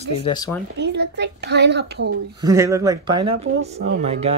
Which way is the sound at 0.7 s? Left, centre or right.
Right.